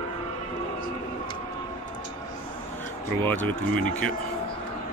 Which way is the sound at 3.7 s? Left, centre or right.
Right.